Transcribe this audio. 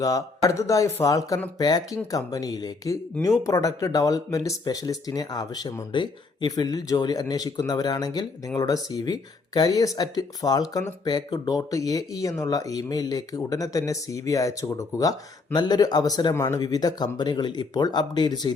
അടുത്തതായി falcon packing കമ്പനിയിലേക്ക് new product development സ്പെഷ്യലിസ്റ്റിനെ ആവശ്യമുണ്ട്. ഈ ഫീൽഡിൽ ജോലി അന്വേഷിക്കുന്നവരാണെങ്കിൽ നിങ്ങളുടെ CV careers@falconpack.ae എന്നുള്ള ഇമെയിലിലേക്ക് ഉടനെ തന്നെ CV അയച്ചു കൊടുക്കുക. നല്ലൊരു അവസരമാണ് വിവിധ കമ്പനികളിൽ ഇപ്പോൾ അപ്ഡേറ്റ്.